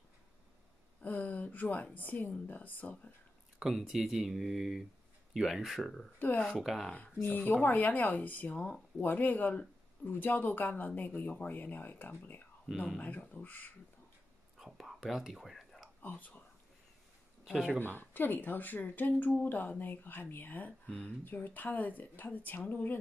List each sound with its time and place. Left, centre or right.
1.0 s speech: left
3.5 s speech: centre
7.2 s speech: left
10.7 s speech: left
14.6 s whispering: centre
16.0 s speech: left
17.5 s speech: centre
17.7 s speech: left
20.8 s speech: left
21.2 s speech: left